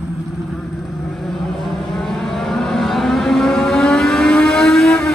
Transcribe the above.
(no speech)